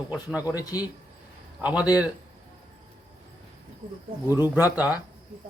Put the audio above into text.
উপাসনা করেছি। আমাদের গুরুভ্রাতা।